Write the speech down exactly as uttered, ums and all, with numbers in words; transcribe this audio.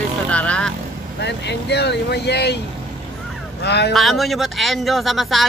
Saudara. Lain Angel, ini mah Yey. Ayo. Kamu nyebut Angel sama saya.